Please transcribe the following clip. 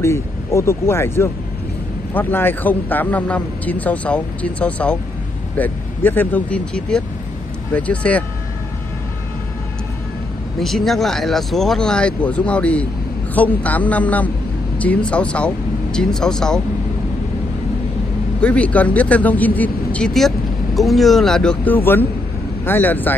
Audi ô tô cũ Hải Dương, hotline 0855 966 966 để biết thêm thông tin chi tiết về chiếc xe. Mình xin nhắc lại là số hotline của Dũng Audi 0855 966 966. Quý vị cần biết thêm thông tin chi tiết cũng như là được tư vấn hay là giải.